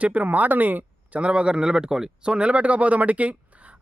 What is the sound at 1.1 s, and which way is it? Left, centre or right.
Speech, right.